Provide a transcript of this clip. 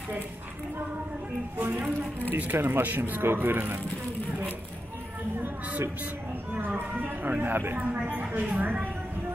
These kind of mushrooms go good in soups or nabe.